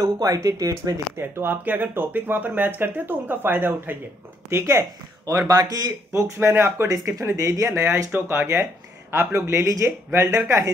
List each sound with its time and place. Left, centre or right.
0.0 s speech: right
1.1 s speech: right
4.5 s speech: right
5.5 s a man's voice: right
6.1 s speech: right
6.9 s speech: right